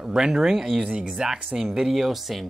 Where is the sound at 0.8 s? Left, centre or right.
Right.